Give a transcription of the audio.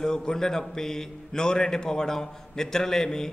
గుండె నొప్పి, నోరెండిపోవడం, నిద్రలేమి.